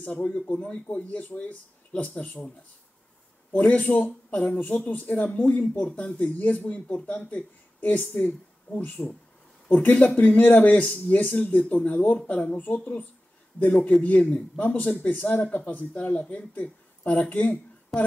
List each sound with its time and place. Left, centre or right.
0.0 s speech: left
3.5 s speech: left
14.3 s speech: left